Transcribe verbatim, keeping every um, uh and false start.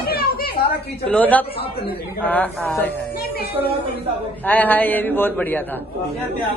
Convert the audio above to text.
सारा कीचड़ क्लोजअप। साफ करने। हाँ, आय हाय। इसको लगा कविता को। हाय हाय, ये भी बहुत बढ़िया था।